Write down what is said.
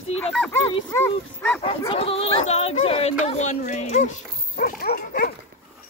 Eat up to 3 scoops, and some of the little dogs are in the 1 range.